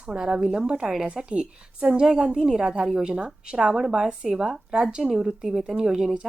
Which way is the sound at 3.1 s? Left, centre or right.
Right.